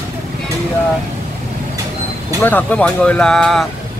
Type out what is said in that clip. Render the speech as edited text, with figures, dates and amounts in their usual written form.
Thì cũng nói thật với mọi người là.